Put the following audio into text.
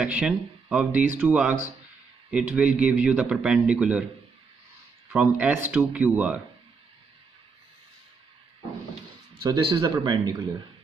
Section of these two arcs, it will give you the perpendicular from S to QR. So this is the perpendicular.